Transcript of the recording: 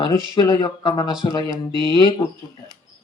మనుష్యుల యొక్క మనసుల యందే కూర్చుంటాడు.